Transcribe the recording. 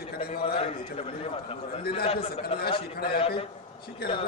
Kaɗai ma za a yi da ita, balle mata. In dai lafiyarsa kalau ya shekara ya kai, shikenan.